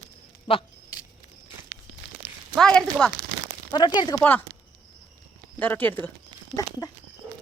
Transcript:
வா வா, எடுத்துக்க வா. ஒரு ரொட்டி எடுத்துக்க போகலாம். இந்த ரொட்டி எடுத்துக்கோ. இந்த இந்த.